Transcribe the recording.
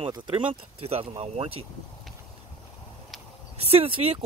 With a 3-month, 3,000 mile warranty. See this vehicle.